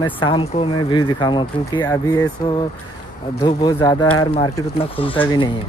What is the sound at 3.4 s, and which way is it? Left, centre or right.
Speech, centre.